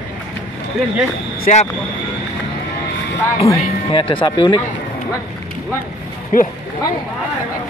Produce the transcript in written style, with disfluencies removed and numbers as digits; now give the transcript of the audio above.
Siap. Ini ada sapi unik. Wah.